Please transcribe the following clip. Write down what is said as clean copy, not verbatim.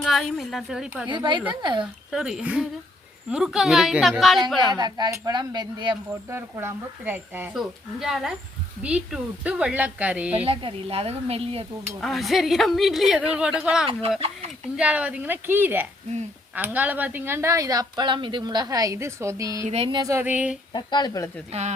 வெங்காயம் எல்லாம் தேடி பார்த்தோம். சரி, என்ன இது? முருக்கங்காயும் தக்காளி பழம். தக்காளி பழம் வெந்தயம் போட்டு ஒரு குழம்பு பிரட்டை. So இஞ்சால beetroot வெள்ளைக்கறி. வெள்ளைக்கறி இல்லை, அதுக்கு மெல்லிய தூள் போட்டு. சரியா, மில்லிய தூள் போட்டு குழம்பு. இஞ்சால பார்த்தீங்கன்னா கீரை. அங்கால பார்த்தீங்கன்னா இது அப்பளம், இது மிளகாய், இது சொதி. இது என்ன சொதி? தக்காளி பழ சொதி.